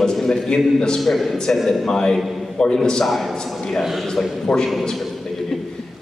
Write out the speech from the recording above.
Was in the script, it said that or in the sides that we had, which is like the portion of the script that they give you,